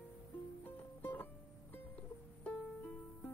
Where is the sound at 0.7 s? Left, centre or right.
Left.